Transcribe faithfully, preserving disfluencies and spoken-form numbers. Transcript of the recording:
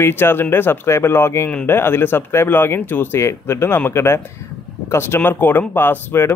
Recharge ഉണ്ട്, subscriber login ഉണ്ട്. അതിൽ subscribe login choose ചെയ്തിട്ട് നമുക്കിടെ കസ്റ്റമർ കോഡും പാസ്വേഡും.